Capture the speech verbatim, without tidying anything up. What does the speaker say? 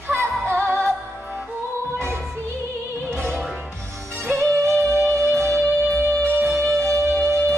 Because of fourteen.